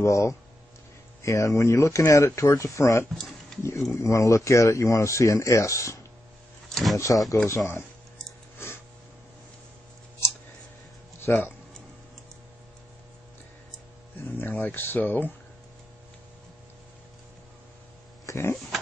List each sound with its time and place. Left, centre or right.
0.0 s speech: left
6.7 s a sound: centre
7.2 s speech: left
8.5 s a sound: left
11.1 s speech: left
14.2 s speech: left
18.2 s speech: left